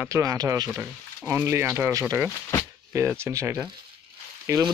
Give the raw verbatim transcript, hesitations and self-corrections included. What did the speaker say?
মাত্র আঠারোশো টাকা, অনলি আঠারোশো টাকা পেয়ে যাচ্ছেন শাড়িটা। এগুলোর।